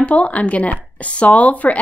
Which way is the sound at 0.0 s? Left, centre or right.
Left.